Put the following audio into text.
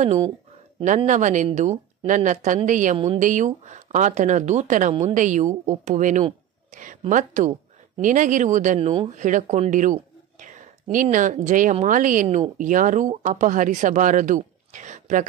ಅವನು ನನ್ನವನೆಂದು ನನ್ನ ತಂದೆಯ ಮುಂದೆಯೂ ಆತನ ದೂತರ ಮುಂದೆಯೂ ಒಪ್ಪುವೆನು. ಮತ್ತು ನಿನಗಿರುವುದನ್ನು ಹಿಡಕೊಂಡಿರು, ನಿನ್ನ ಜಯಮಾಲೆಯನ್ನು ಯಾರೂ ಅಪಹರಿಸಬಾರದು.